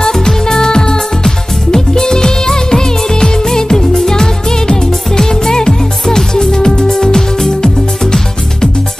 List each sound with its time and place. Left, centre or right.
0.0 s music: centre